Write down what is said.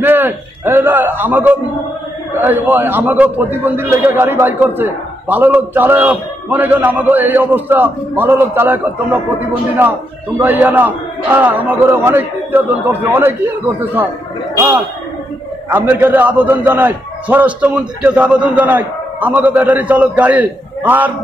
মেয়ে আমাকে প্রতিবন্ধীর লেগে গাড়ি বাইর করছে, ভালো লোক চালায় মনে করেন আমাকে এই অবস্থা, ভালো লোক চালায়, তোমরা প্রতিবন্ধী না, তোমরা ইয়া না। হ্যাঁ, আমাকে অনেক নির্যাতন করছে, অনেক ইয়ে করছে স্যার। হ্যাঁ, আপনার কাছে আবেদন জানাই, স্বরাষ্ট্রমন্ত্রীর কাছে আবেদন জানাই, আমাকে ব্যাটারি চালক গাড়ি আর।